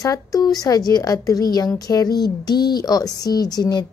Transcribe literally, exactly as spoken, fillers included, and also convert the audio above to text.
Satu saja arteri yang carry deoxygenated.